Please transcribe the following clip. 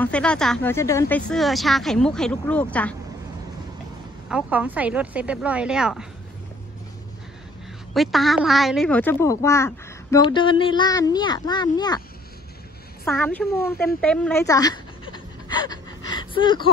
เสร็จแล้วจ้ะเราจะเดินไปซื้อชาไข่มุกให้ลูกๆจ้ะ เอาของใส่รถเสร็จเรียบร้อยแล้ว โอ้ยตาลายเลยเราจะบอกว่าเราเดินในร้านเนี่ย 3 ชั่วโมงเต็มๆเลยจ้ะ ซื้อของ